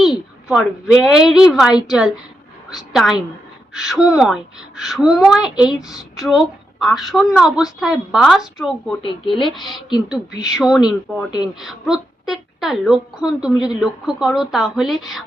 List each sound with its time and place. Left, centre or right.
0.0 s a woman's voice: centre
9.0 s speech: left
9.6 s speech: centre